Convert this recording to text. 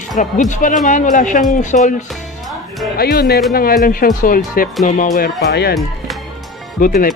Strap. Goods pa naman, wala siyang soles. Ayun, meron na nga lang siyang sole sep, no, mga werpa. Ayan. Buti na.